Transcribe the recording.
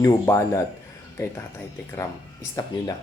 Banat kay Tatay Techram. Stop nyo na.